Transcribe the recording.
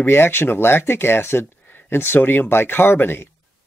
The reaction of lactic acid and sodium bicarbonate.